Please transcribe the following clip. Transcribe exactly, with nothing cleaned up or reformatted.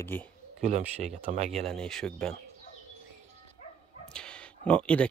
Különbséget a megjelenésükben. No, ide.